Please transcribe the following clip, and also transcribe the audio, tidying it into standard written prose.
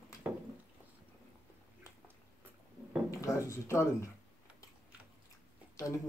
Guys, it's a challenge. Anything.